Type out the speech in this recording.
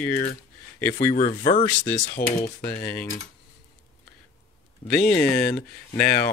Here, if we reverse this whole thing, then now